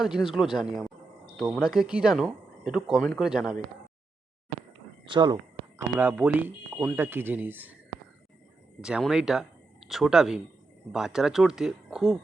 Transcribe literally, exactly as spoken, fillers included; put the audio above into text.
জিনিসগুলো জানি আমরা। তোমরা কে কী জানো একটু কমেন্ট করে জানাবে। চলো আমরা বলি কোনটা কী জিনিস। যেমন এইটা ছোটা ভীম, বাচ্চারা চড়তে খুব।